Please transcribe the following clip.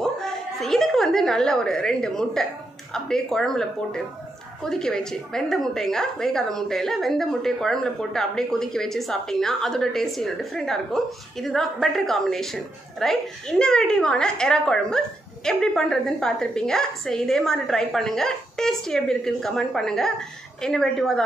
So இதுக்கு வந்து நல்ல ஒரு 2 முட்டை அப்படியே குழம்புல போட்டு கொதிக்க வச்சு, வெந்த முட்டைங்க, வேகாத முட்டையில் வெந்த முட்டையை குழம்புல போட்டு அப்படியே கொதிக்க வச்சு சாப்பிட்டிங்கன்னா அதோட டேஸ்ட் இன்னும் டிஃப்ரெண்ட்டாக இருக்கும். இதுதான் better combination, right? இன்னோவேட்டிவான எறா குழம்பு எப்படி பண்ணுறதுன்னு பார்த்துருப்பீங்க. ஸோ இதே மாதிரி ட்ரை பண்ணுங்கள். டேஸ்ட் எப்படி இருக்குன்னு கமெண்ட் பண்ணுங்கள். இன்னோவேட்டிவாக தான்.